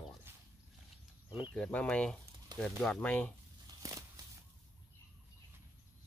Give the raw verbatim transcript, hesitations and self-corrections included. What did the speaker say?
ให้มันเกิดมาใหม่เกิดยอดใหม่